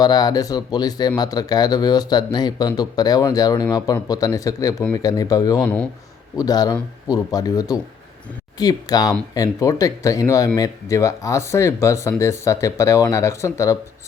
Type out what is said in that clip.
દ્વારા આડેસર પોલીસે માત્ર કાયદો વ્યવસ્થા જ નહીં, પરંતુ પર્યાવરણ જાળવણીમાં પણ પોતાની સક્રિય ભૂમિકા નિભાવી હોવાનું ઉદાહરણ પૂરું પાડ્યું હતું. "Keep calm and protect the environment" જેવા આશયભર સંદેશ સાથે પર્યાવરણના રક્ષણ તરફ.